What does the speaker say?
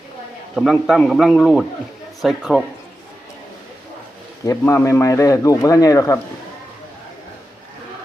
กำลังตำกำลังลูดใส่ครก เก็บมาใหม่ๆเลยลูกบ่ทันใหญ่หรอกครับ